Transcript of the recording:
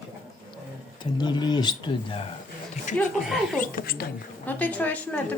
Та не лізь туди. Юрку, стань тут. Ну ти чуєш мене?